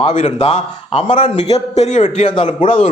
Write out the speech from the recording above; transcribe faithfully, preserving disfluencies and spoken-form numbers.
மாவீரன் தான். அமரன் மிகப்பெரிய வெற்றியாக இருந்தாலும் கூட அது ஒரு